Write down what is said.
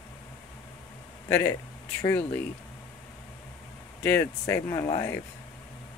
But it truly did save my life.